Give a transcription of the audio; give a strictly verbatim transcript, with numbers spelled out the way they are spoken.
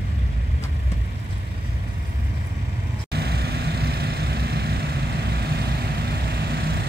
(no speech)